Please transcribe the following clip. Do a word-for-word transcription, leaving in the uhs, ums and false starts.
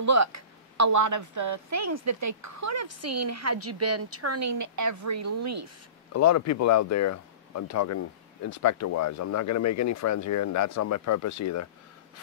Look a lot of the things that they could have seen had you been turning every leaf. A lot of people out there, I'm talking inspector-wise, I'm not gonna make any friends here, and that's not my purpose either.